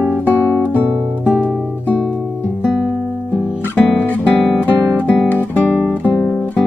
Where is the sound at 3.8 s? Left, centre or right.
Left.